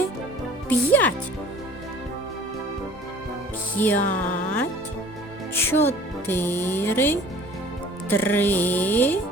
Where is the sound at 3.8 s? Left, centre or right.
Centre.